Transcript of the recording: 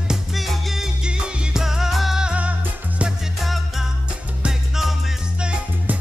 Fever. Sweat it out now, make no mistake.